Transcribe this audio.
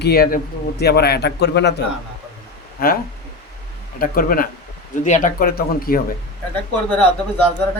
কি এর প্রতি আবার অ্যাটাক করবে না তো? না, না, করবে না। হ্যাঁ, অ্যাটাক করবে না? যদি অ্যাটাক করে তখন কি হবে? অ্যাটাক করবে না, তবে যার যার।